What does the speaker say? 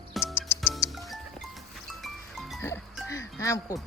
ห้ามขุด